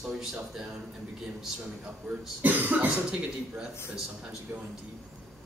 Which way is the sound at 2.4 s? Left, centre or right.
Right.